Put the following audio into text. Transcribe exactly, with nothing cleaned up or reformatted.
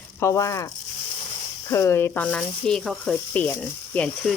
เพราะว่า เคยตอนนั้นพี่เขาเคยเปลี่ยนเปลี่ยนชื่อ